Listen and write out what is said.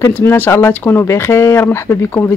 كنتمنى ان شاء الله تكونوا بخير. مرحبا بكم.